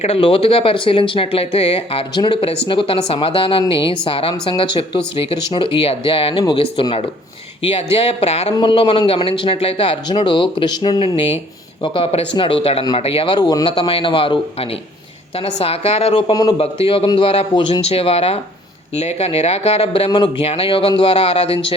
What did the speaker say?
ఇక్కడ లోతుగా పరిశీలించినట్లయితే అర్జునుడి ప్రశ్నకు తన సమాధానాన్ని సారాంశంగా చెప్తూ శ్రీకృష్ణుడు ఈ అధ్యాయాన్ని ముగిస్తున్నాడు. ఈ అధ్యాయ ప్రారంభంలో మనం గమనించినట్లయితే అర్జునుడు కృష్ణుడిని ఒక ప్రశ్న అడుగుతాడనమాట, ఎవరు ఉన్నతమైన వారు అని. తన సాకార రూపమును భక్తి యోగం ద్వారా పూజించేవారా, లేక నిరాకార బ్రహ్మను జ్ఞానయోగం ద్వారా ఆరాధించే